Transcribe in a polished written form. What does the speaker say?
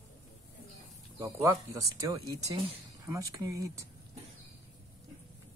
Wak Wak, you're still eating? How much can you eat?